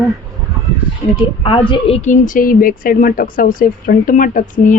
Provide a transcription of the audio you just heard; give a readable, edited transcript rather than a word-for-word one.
કેમ કે આ જે 1 ઇંચ છે એ બેક સાઈડમાં ટક્સ આવશે, ફ્રન્ટમાં ટક્સ નહીં.